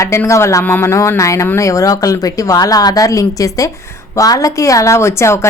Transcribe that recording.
గార్డెన్గా వాళ్ళ అమ్మమ్మనో నాయనమ్మనో ఎవరో ఒకరిని పెట్టి వాళ్ళ ఆధార్ లింక్ చేస్తే వాళ్ళకి అలా వచ్చే అవకాశం.